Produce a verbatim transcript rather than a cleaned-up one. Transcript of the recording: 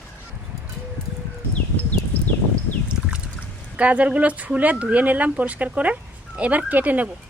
গাজরগুলো ছুলে ধুয়ে নিলাম পরিষ্কার করে, এবার কেটে নেব।